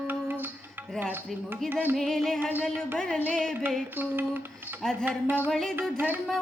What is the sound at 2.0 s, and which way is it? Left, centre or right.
Music, centre.